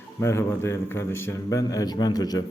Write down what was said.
Merhaba değerli kardeşlerim, ben Ercüment Hoca.